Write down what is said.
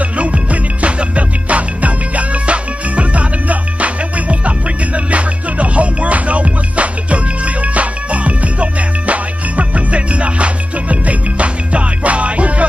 The loop went into the melting pot. Now we got a little something, but it's not enough. And we won't stop bringing the lyrics to the whole world. Know what's up. The Dirty Trio drops bombs. Don't ask why. Representing the house till the day we fucking die, right?